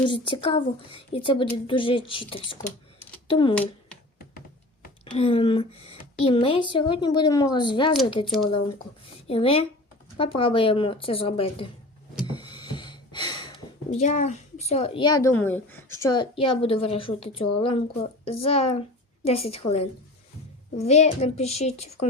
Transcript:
Дуже цікаво, і це буде дуже читерсько. Тому і ми сьогодні будемо розв'язувати цю головоломку. І ми попробуємо це зробити. Я думаю, що я буду вирішувати цю головоломку за 10 хвилин. Ви напишіть в коментарях.